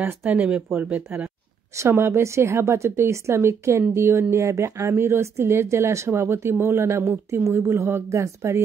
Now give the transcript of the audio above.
রাস্তায় নেমে পড়বে তারা। সমাবেশে হেফাজতে ইসলামী কেন্দ্রীয় নায়েবে আমির ও সিলেট জেলা সভাপতি মৌলানা মুফতি মুহিবুল হক গাছবাড়ি।